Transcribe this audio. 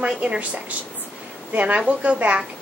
My intersections. Then I will go back.